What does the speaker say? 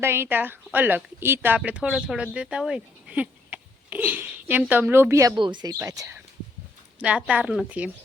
દહીં તા અલગ, એ તો આપણે થોડો થોડો દેતા હોય ને. એમ તો આમ લોભિયા બહુ છે પાછા, દાતાર નથી એમ.